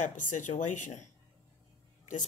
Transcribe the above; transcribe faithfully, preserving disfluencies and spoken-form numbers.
Type of situation. This